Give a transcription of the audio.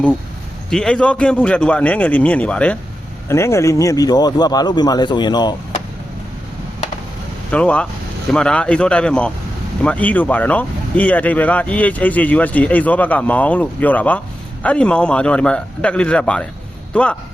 Boot ဒီ exhaust ကင်း boot ထက်သူကအနည်းငယ်လေးမြင့်နေပါတယ်အနည်းငယ်လေးမြင့်ပြီးတော့သူကဘာလုပ်ပေးမှလဲဆိုရင်တော့ကျွန်တော်တို့ကဒီမှာဒါ exhaust type ပဲမောင်းဒီမှာ E လို့ပါတယ်နော်။ E ရဲ့အဓိပ္ပာယ်က EHXHUST exhaust ဘက်ကမောင်းလို့ပြောတာပါ။အဲ့ဒီမောင်းမှာကျွန်တော်ဒီမှာအတက်ကလေးတစ်တက်ပါတယ်သူက။